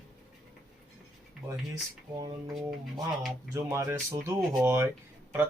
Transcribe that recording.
બહિષ્કોણનું માપ જો મારે શોધવું હોય.